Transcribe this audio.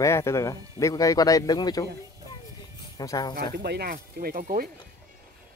Bé từ từ đi qua đây đứng với chú. Không sao, không sao. Rồi chuẩn bị nè, chuẩn bị câu cuối.